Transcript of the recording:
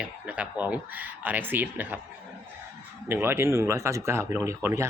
นะครับของ Alexis นะครับ100ถึง199พี่น้องเดี๋ยวขออนุญาต